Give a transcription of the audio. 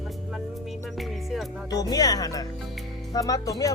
มันไม่มีเชือกเนาะ ตัวเมียหั่นน่ะ ถ้ามัดตัวเมีย